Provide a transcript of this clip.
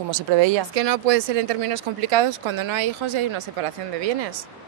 Como se preveía. Es que no puede ser en términos complicados cuando no hay hijos y hay una separación de bienes.